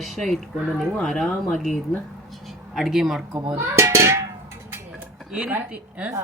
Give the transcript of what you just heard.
ವರ್ಷ ಇಟ್ಕೊಂಡು ನೀವು ಆರಾಮಾಗಿ ಇದನ್ನ ಅಡುಗೆ ಮಾಡ್ಕೋಬೋದು ಈ ರೀತಿ.